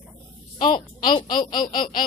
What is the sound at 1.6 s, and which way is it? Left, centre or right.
Speech, left.